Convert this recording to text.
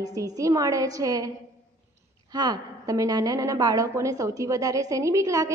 શીશી મળે છે. હા, તમે નાના નાના બાળકોને સૌથી વધારે શેની બીક લાગે?